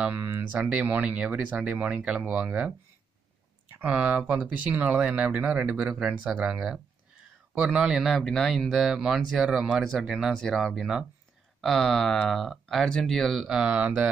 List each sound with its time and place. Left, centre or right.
0.1 s speech: right
3.8 s speech: centre
8.0 s speech: centre
10.3 s speech: centre
10.6 s speech: centre
11.6 s speech: centre
13.5 s speech: centre